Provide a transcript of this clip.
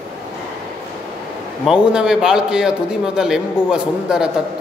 ಮೌನವೇ ಬಾಳ್ಕೆಯ ತುದಿ ಮೊದಲೆಂಬುವ ಸುಂದರ ತತ್ವ.